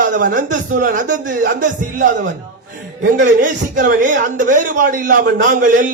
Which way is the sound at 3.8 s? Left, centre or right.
Right.